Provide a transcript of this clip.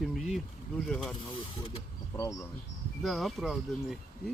Сім'ї дуже гарно виходить. Оправданий. Да, оправданий. І